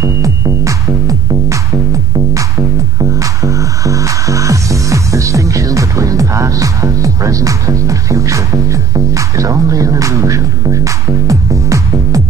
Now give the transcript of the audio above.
Distinction between past, present, and future is only an illusion.